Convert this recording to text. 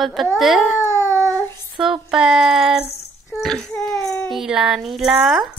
10. Super. Neela Neela.